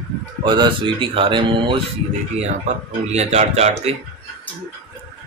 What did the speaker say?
और इधर स्वीटी खा रहे हैं मोमोज, ये देखिए यहाँ पर उंगलियां चाट चाट के।